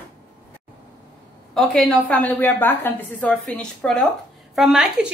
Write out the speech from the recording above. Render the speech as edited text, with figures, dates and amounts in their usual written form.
Okay, now family, we are back and this is our finished product. From my kitchen.